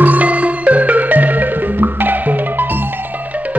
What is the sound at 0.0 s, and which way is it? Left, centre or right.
Music, right.